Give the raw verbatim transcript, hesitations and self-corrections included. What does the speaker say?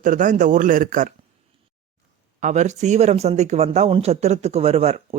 தான் இந்த ஊர்ல இருக்கார். அவர் சீவரம் சந்தைக்கு வந்தா உன் சத்திரத்துக்கு வருவார்.